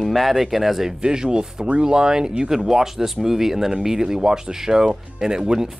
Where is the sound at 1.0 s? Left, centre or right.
Centre.